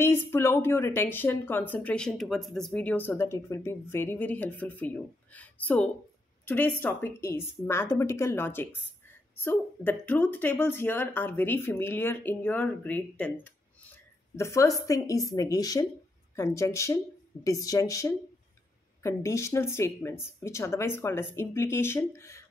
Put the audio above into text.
Please pull out your attention, concentration towards this video so that it will be very, very helpful for you. So today's topic is mathematical logics. So the truth tables here are very familiar in your grade 10th. The first thing is negation, conjunction, disjunction, conditional statements, which otherwise called as implication,